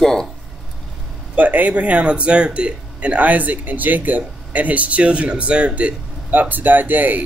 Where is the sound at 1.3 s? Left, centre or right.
Right.